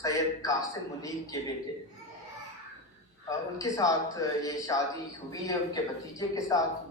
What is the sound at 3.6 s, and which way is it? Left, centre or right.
A man's voice, centre.